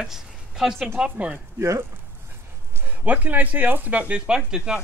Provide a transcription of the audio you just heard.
That's custom popcorn. Yep. What can I say else about this bike that's not